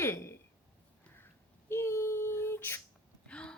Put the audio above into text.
1, 2, 쭉.